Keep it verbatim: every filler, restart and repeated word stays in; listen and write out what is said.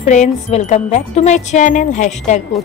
Friends, welcome back to my channel hashtag.